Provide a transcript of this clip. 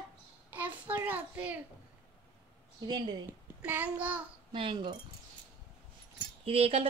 A for apple. ఇదేంటిది? Mango. Mango. ఇది ఏ colour?